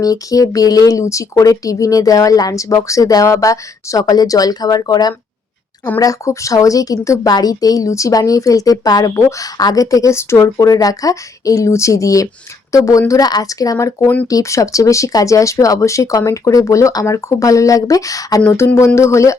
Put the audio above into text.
মেখে বেলে লুচি করে টিফিনে দেওয়া, লাঞ্চ বক্সে দেওয়া বা সকালে জলখাবার করা, আমরা খুব সহজেই কিন্তু বাড়িতেই লুচি বানিয়ে ফেলতে পারবো আগে থেকে স্টোর করে রাখা এই লুচি দিয়ে। তো বন্ধুরা, আজকের আমার কোন টিপস সবচেয়ে বেশি কাজে আসবে অবশ্যই কমেন্ট করে বলো, আমার খুব ভালো লাগবে। আর নতুন বন্ধু হলে